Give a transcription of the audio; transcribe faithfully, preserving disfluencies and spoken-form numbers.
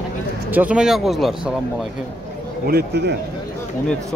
Necha so'm ekan qo'zilar? Assalomu alaykum. o'n yettidan. o'n yetti.